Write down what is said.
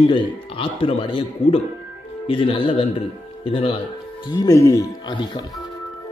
நீங்கள் ஆத்திரம் அடையக்கூடும். இது நல்லதன்று. இதனால் தீமையே அதிகம்.